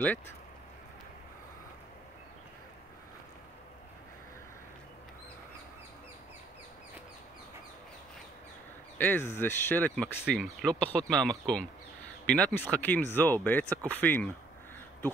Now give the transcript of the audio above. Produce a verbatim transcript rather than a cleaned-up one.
איזה שלט מקסים, לא פחות מהמקום. פינת משחקים זו, בעץ הקופים.